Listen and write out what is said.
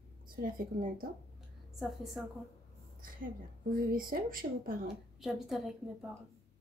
Cela fait combien de temps? Ça fait 5 ans. Très bien. Vous vivez seul ou chez vos parents? J'habite avec mes parents.